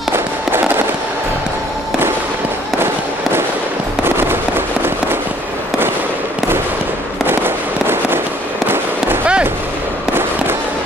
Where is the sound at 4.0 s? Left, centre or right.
Right.